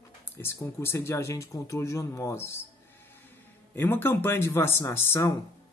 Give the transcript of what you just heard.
Esse concurso é de agente de controle de zoonoses. Em uma campanha de vacinação,